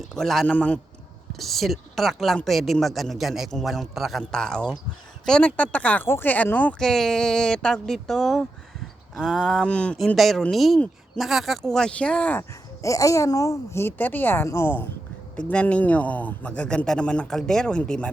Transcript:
Wala namang truck lang pwede mag ano dyan, eh kung walang truck ang tao. Kaya nagtataka ako kay ano, kay tawag dito, Inday Roning, nakakakuha siya. Eh ayan oh, heater yan, oh. Tignan ninyo, oh. Magaganda naman ng kaldero, hindi.